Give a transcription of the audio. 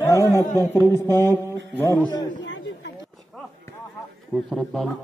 है बेहतरीन स्पॉट वारिस। खूबसूरत बॉल।